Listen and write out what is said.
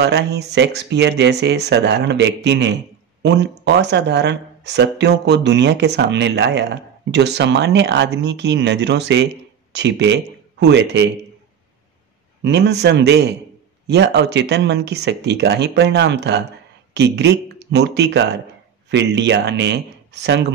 द्वारा ही शेक्सपियर जैसे साधारण व्यक्ति ने उन असाधारण सत्यों को दुनिया के सामने लाया जो सामान्य आदमी की नज़रों से छिपे हुए थे। निस्संदेह यह अवचेतन मन की शक्ति का ही परिणाम था कि ग्रीक मूर्तिकार फिल्डिया ने संग।